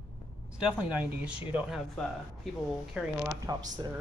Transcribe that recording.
It's definitely 90s. You don't have people carrying laptops that are